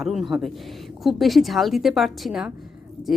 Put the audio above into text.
দারুণ হবে। খুব বেশি ঝাল দিতে পারছি না যে।